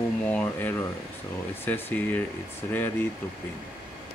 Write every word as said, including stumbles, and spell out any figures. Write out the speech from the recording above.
More error. So it says here it's ready to print.